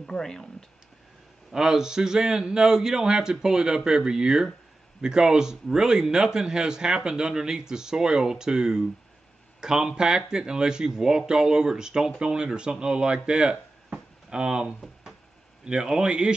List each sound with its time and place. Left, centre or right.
0.0 s speech: centre
1.5 s speech: centre
13.9 s a sound: right
15.6 s speech: right